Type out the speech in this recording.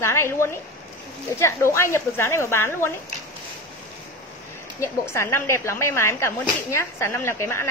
Giá này luôn ý. Được chưa? Đố ai nhập được giá này mà bán luôn ý. Nhận bộ sản 5 đẹp lắm em à, em cảm ơn chị nhá. Sản 5 là cái mã.